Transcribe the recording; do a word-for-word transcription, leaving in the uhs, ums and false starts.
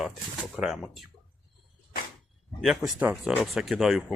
Окремо, типу. Якось так, зараз все кидаю в.